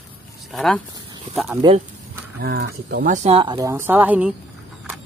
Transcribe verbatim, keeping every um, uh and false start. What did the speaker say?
Sekarang kita ambil. Nah, si Thomasnya ada yang salah ini.